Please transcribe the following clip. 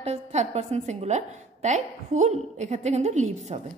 Third person singular, তাই হু এক্ষেত্রে কিন্তু লিভস হবে।